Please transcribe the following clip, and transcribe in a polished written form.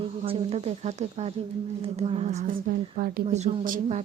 গেছে, ওটা দেখাতে পারিনি। আমার হাজব্যান্ড পা টিপে দিচ্ছে।